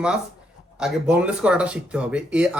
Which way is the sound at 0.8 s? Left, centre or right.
Centre.